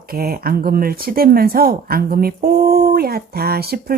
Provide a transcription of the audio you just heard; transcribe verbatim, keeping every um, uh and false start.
이렇게 앙금을 치대면서 앙금이 뽀얗다 싶을